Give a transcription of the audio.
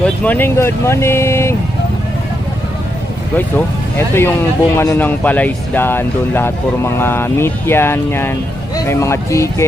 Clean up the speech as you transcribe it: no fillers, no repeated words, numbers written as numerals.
Good morning, good morning. Guys, oh, ito yung buong ano ng palaisdaan doon lahat puro mga meat yan. May mga chicken.